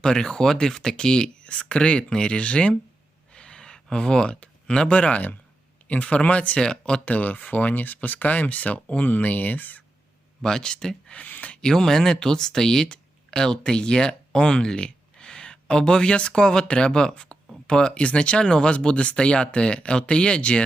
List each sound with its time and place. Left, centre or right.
0.0 s speech: centre
3.3 s a sound: centre
5.9 s speech: left
10.4 s speech: centre
11.1 s speech: left
11.5 s speech: centre